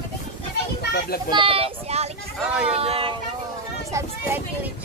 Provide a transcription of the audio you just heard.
Bablog mo na pala ako. Si Alex. Ah, yun yun. Subscribe nyo rin.